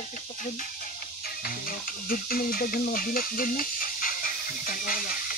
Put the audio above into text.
TikTok gud. Didto mga daghan mga bilat gud na. Tan-aw ba?